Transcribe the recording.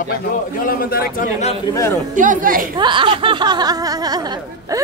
Yo la mandaré a examinar primero. Yo sé.